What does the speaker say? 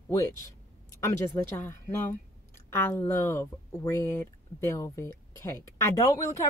Which, I'ma just let y'all know, I love red velvet cake. I don't really care.